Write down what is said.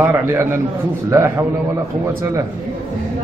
لأن المكفوف لا حول ولا قوة له.